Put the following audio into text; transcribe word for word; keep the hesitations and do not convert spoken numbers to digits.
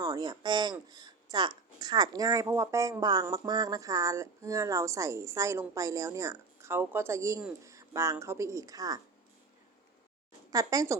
เนี่ยแป้งจะขาดง่ายเพราะว่าแป้งบางมากๆนะคะ เมื่อเราใส่ไส้ลงไปแล้วเนี่ยเขาก็จะยิ่งบางเข้าไปอีกค่ะ ตัดแป้งส่ง